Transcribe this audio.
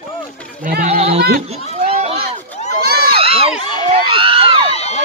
Labanan no good.